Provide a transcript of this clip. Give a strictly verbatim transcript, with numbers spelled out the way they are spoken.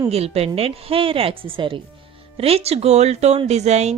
Single pendant hair accessory, rich gold tone design.